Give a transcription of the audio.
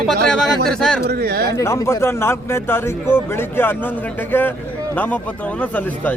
ಪತ್ರ ಯಾವಾಗ ಹಾಕ್ತೀರಿ ಸರ್? ನಾಮಪತ್ರ 4ನೇ ತಾರೀಕು ಬೆಳಿಗ್ಗೆ 11 ಗಂಟೆಗೆ ನಾಮಪತ್ರವನ್ನು ಸಲ್ಲಿಸ್ತಾ.